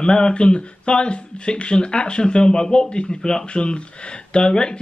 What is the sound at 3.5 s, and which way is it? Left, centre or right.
Speech, left.